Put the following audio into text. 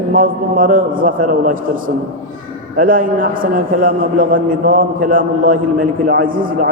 Mazlumları zafere ulaştırsın. Ela inne ahsenel kelam eblegan nizam kelamullahil melikil azizil.